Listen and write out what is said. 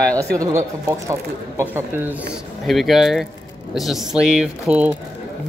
Alright, let's see what we got for box top is. Here we go. This is a sleeve, cool.